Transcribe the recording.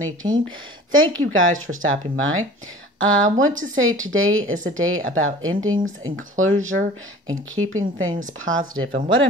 Thank you guys for stopping by. I want to say today is a day about endings and closure and keeping things positive. And what I